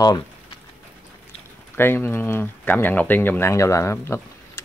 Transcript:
Thơm. Cái cảm nhận đầu tiên cho mình ăn vô là nó.